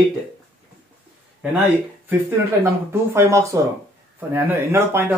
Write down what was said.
8. ஏன்னா ஃபிஃப்த் யூனிட்ல நமக்கு 2 5 மார்க்ஸ் வரும். என்னோட பாயிண்ட்.